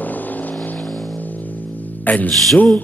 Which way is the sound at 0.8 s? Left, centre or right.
Centre.